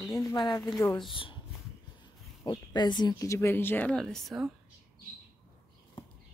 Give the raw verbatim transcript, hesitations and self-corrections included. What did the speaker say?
Lindo, maravilhoso. Outro pezinho aqui de berinjela, olha só.